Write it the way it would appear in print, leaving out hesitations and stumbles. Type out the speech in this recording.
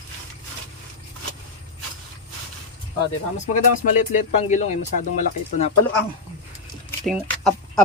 Oh, di ba? Mas maganda, mas maliit-liit pang gilong eh. Masyadong malaki ito na. Paluang. Tingnan, up, up.